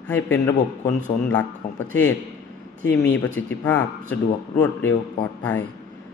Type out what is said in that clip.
ให้เป็นระบบขนส่งหลักของประเทศ ที่มีประสิทธิภาพ สะดวก รวดเร็ว ปลอดภัย